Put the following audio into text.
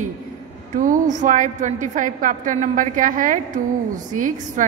2 5 25 का after number क्या है? 2 6।